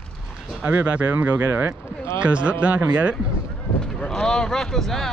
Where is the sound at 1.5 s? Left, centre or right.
Right.